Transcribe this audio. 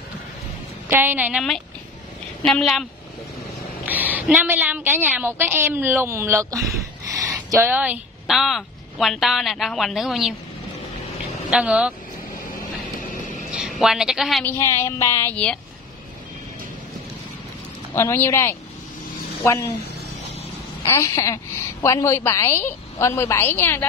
Cây này năm mấy? 55. 55 cả nhà, một cái em lùng lực. Trời ơi, to, hoành to nè, đó hoành thử bao nhiêu? Đo ngược. Hoành này chắc có 22, 23 gì á. Hoành bao nhiêu đây? Hoành 17, hoành 17 nha. Đó.